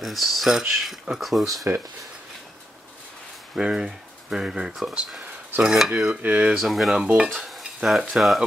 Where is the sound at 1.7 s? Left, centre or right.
Right.